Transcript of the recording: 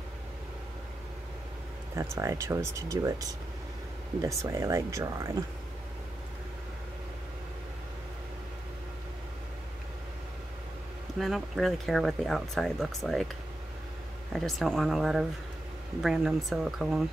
That's why I chose to do it this way, I like drawing. And I don't really care what the outside looks like. I just don't want a lot of random silicone.